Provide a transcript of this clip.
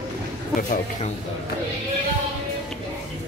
If that'll count.